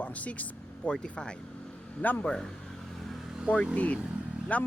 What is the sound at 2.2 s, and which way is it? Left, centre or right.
Speech, centre.